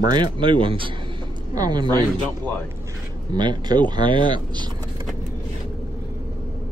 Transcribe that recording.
Brand new ones. All them Frames don't play. Matco hats.